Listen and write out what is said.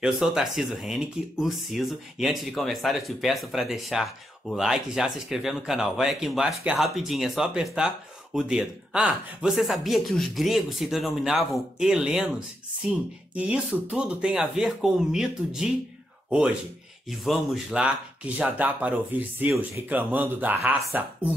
Eu sou Tarciso Henrique, o Ciso, e antes de começar eu te peço para deixar o like e já se inscrever no canal. Vai aqui embaixo que é rapidinho, é só apertar o dedo. Ah, você sabia que os gregos se denominavam helenos? Sim, e isso tudo tem a ver com o mito de hoje. E vamos lá que já dá para ouvir Zeus reclamando da raça humana.